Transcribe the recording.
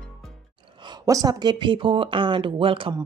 What's up, good people, and welcome.